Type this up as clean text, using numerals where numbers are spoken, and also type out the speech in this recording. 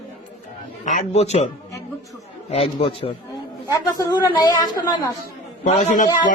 8 বছর? 1 বছর। 1 বছর। 1 বছর হুড়ো নাই, 8-9 মাস। পড়াশোনা।